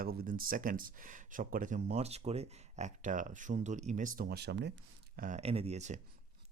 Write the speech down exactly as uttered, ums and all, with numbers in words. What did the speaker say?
দেখো, within seconds সবকটাকে merge করে একটা সুন্দর ইমেজ তোমার সামনে এনে দিয়েছে।